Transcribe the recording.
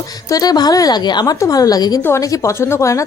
তো এটা ভালোই লাগে, আমার তো ভালো লাগে, কিন্তু অনেকে পছন্দ করে না।